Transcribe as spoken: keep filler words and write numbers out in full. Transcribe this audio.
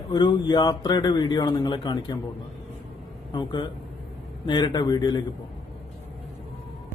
ഒരു യാത്രയുടെ വീഡിയോ ആണ് നിങ്ങളെ കാണിക്കാൻ പോകുന്നത്. നമുക്ക് നേരിട്ട് വീഡിയോയിലേക്ക് പോകാം.